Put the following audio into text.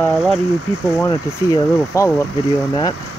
A lot of you people wanted to see a little follow-up video on that.